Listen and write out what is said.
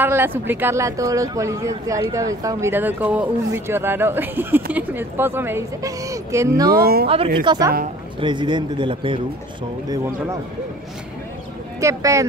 Suplicarle a todos los policías que ahorita me están mirando como un bicho raro. Y mi esposo me dice que no. A ver, ¿qué cosa? Presidente de la Perú, so they won't allow. Qué pena.